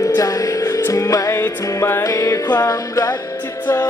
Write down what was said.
ใจทำไมความรักที่เธอ